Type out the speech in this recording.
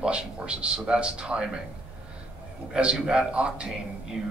Combustion forces. So that's timing. As you add octane, you